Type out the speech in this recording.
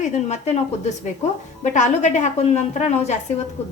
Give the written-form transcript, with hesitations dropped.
ಇದನ್ನು ಮತ್ತೆ ನಾವು ಕುದಿಸ್ಬೇಕು. ಬಟ್ ಆಲೂಗಡ್ಡೆ ಹಾಕೊಂಡ ನಂತರ ನಾವು ಜಾಸ್ತಿ ಹೊತ್ತು.